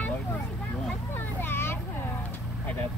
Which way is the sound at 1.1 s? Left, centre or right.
Left.